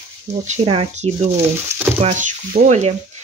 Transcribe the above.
Vou tirar aqui do plástico bolha.